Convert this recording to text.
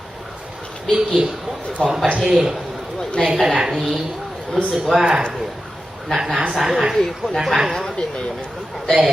วิกฤตของประเทศในขณะนี้รู้สึกว่า หนักหนาสาหัสนะคะ แต่